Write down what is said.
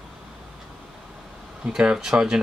You can have charging.